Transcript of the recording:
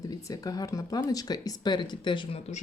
Дивіться, яка гарна планочка, і спереді теж вона дуже.